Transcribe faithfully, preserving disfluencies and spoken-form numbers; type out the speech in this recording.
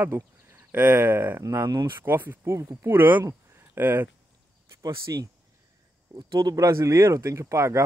É, na, nos cofres públicos por ano. É, tipo assim, todo brasileiro tem que pagar.